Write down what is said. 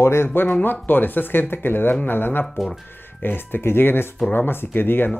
Bueno, no actores, es gente que le dan una lana por que lleguen a estos programas y que digan,